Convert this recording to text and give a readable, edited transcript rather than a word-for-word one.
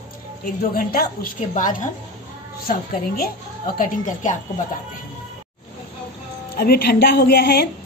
1-2 घंटा, उसके बाद हम सर्व करेंगे और कटिंग करके आपको बताते हैं। अब ये ठंडा हो गया है।